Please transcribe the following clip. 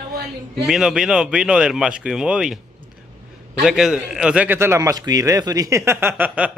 Vino del Mashcuimóvil. O sea que está la Mashcuirefri.